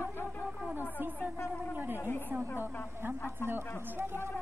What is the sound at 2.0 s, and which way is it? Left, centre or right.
Speech, left.